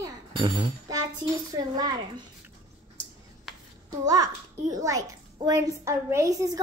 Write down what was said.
That's used for ladder. Block. You like when a race is